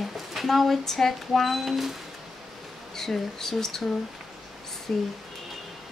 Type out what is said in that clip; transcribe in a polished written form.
Now we take 1, 2, 3, 2, C.